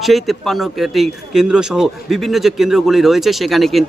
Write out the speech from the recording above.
সেই 53টি কেন্দ্র সহ বিভিন্ন যে কেন্দ্রগুলি রয়েছে সেখানে কিন্তু।